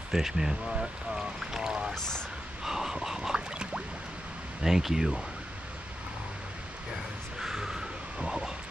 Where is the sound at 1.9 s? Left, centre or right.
Centre.